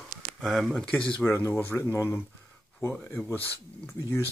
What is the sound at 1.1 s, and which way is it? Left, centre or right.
Speech, left.